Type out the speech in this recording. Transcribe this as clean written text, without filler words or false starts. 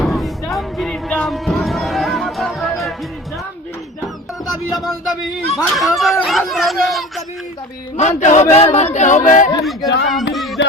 দাম বিড়ির দাম, বিড়ির দাম, বিড়ির দাম। দাবি আমার দাবি, মানতে হবে, মানতে হবে, দাবি মানতে হবে, মানতে হবে।